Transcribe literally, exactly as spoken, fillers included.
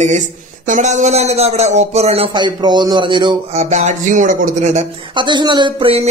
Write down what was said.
Guys. നമ്മുടെ അതുപോലെ തന്നെ അവിടെ Oppo Reno five pro എന്ന് പറഞ്ഞൊരു ബാഡ്ജിങ് കൂടെ കൊടുത്തിട്ടുണ്ട്. അത്യാവശ്യം നല്ലൊരു പ്രീമിയം.